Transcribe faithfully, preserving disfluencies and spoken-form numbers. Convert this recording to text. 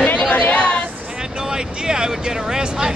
Anybody ask? I had no idea I would get arrested.